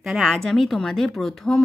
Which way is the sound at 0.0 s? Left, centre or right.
Centre.